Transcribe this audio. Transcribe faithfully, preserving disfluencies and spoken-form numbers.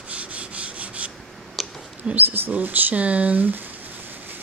There's his little chin.